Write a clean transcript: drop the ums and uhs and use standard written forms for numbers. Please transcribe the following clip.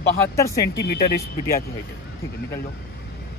72 centimetre इस बिटिया की हाइट है। ठीक है, निकल जाओ।